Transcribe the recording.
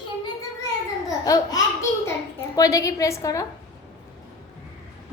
ও। একদিন। কই দেখি, প্রেস করো।